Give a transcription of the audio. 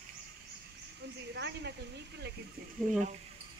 ಒಂಜಿ ರಾಣಿ ನಕಲ್ ಮೀಪಿಲ್ಲ ಕಿಜ್ಜಿ.